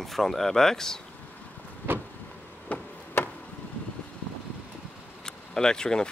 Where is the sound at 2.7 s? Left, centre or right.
Left.